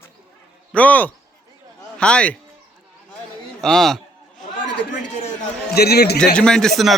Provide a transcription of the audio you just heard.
Bro hi. Judgement ఇస్తున్నారు.